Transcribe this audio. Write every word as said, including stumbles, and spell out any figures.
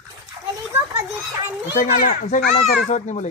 Naligo pag sa Unsay ngalan, unsay ngalan sa resort nimo?